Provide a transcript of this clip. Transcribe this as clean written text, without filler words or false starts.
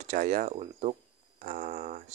Percaya untuk.